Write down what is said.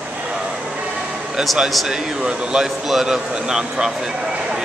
As I say, you are the lifeblood of a nonprofit.